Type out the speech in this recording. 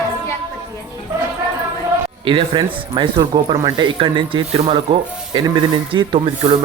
ఇదే ఫ్రెండ్స్ మైసూర్ గోపురం అంటే. ఇక్కడి నుంచి తిరుమలకు 8 నుంచి 9 కిలోమీటర్లు.